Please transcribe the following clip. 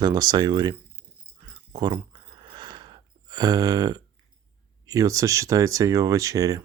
На Сайворі корм. І оце вважається його вечеря.